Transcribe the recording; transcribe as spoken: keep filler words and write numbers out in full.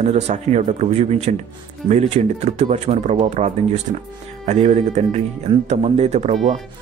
సన్నిధిలో సాక్ష్యం చెప్పడం కృప చూపించండి, మేలు చేయండి, తృప్తిపరచమని ప్రభావ ప్రార్థన చేస్తున్నా. అదేవిధంగా తండ్రి, ఎంతమంది అయితే ప్రభావ.